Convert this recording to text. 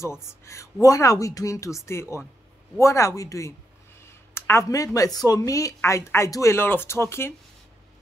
Results. What are we doing to stay on? What are we doing? I've made my, so me, I do a lot of talking.